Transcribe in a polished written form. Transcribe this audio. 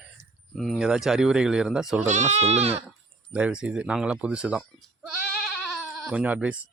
ஏதாச்சும் அறிவுரைகள் இருந்தால் சொல்கிறதுனா சொல்லுங்கள் தயவுசெய்து. நாங்கள்லாம் புதுசு தான், கொஞ்சம் அட்வைஸ்.